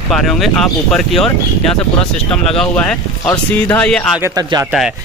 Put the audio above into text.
पा रहे होंगे आप ऊपर की ओर, यहाँ से पूरा सिस्टम लगा हुआ है और सीधा ये आगे तक जाता है।